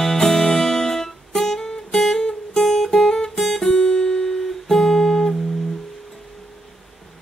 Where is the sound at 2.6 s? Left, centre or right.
Centre.